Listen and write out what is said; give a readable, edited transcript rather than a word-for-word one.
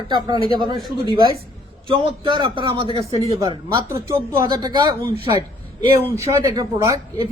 আপনারা নিতে পারবেন, শুধু ডিভাইস চমৎকার, আপনারা আমাদের কাছ থেকে নিতে পারেন মাত্র 14,000 টাকা। 59 A59 একটা প্রোডাক্ট।